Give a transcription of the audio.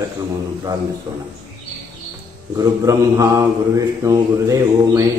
ಕಾರ್ಯಕ್ರಮವನ್ನು ಪ್ರಾರಂಭಿಸೋಣ. ಗುರುಬ್ರಹ್ಮ ಗುರುವಿಷ್ಣು ಗುರುದೇವೋ.